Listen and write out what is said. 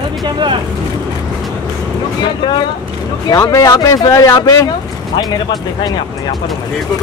यहाँ पे सर, यहाँ पे। भाई मेरे पास देखा ही नहीं आपने, यहाँ पर हूँ मैं।